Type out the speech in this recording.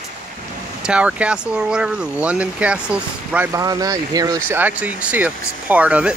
Tower Castle or whatever, the London Castle's right behind that. You can't really see. Actually, you can see a part of it.